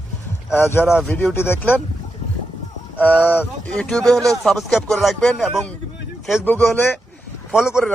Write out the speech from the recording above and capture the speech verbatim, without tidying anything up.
আহ, যারা ভিডিওটি দেখলেন, আহ, ইউটিউবে হলে সাবস্ক্রাইব করে রাখবেন এবং ফেসবুকে হলে ফলো করে।